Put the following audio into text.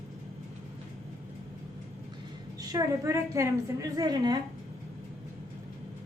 Şöyle böreklerimizin üzerine.